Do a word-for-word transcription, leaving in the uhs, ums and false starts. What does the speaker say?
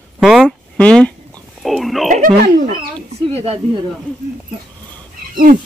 ହଁ ହୁଁ। ସୁବିଧା ଦିହର।